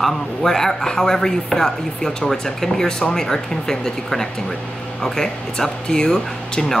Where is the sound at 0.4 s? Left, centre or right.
Centre.